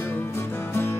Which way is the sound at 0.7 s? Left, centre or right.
Left.